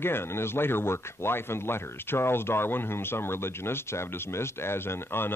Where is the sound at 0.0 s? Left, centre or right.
Left.